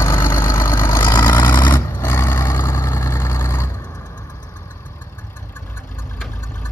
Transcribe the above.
(no speech)